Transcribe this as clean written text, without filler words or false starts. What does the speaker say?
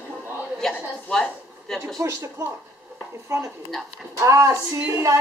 Yeah, what? Did you push the clock in front of you? No. Ah, see, I.